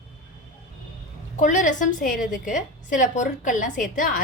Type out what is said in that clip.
கொள்ளு ரசம் செய்கிறதுக்கு சில பொருட்கள்லாம் சேர்த்து